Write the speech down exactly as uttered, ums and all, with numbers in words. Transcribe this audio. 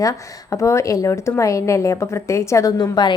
അപ്പോൾ എല്ലായിടത്തും മഴ തന്നെയല്ലേ, അപ്പോൾ പ്രത്യേകിച്ച് അതൊന്നും പറയാം.